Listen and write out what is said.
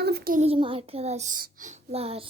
Alıp geleyim arkadaşlar.